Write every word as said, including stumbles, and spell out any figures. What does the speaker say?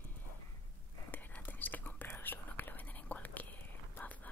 De verdad tenéis que compraros uno, que lo venden en cualquier bazar.